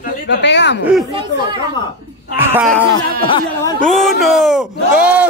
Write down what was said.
Lo pegamos. 1, 2.